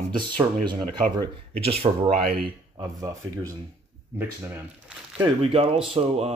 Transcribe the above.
This certainly isn't going to cover it. It's just for variety of figures and mixing them in. Okay, we got also